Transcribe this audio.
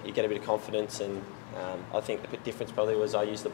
You get a bit of confidence, and I think the difference probably was I used the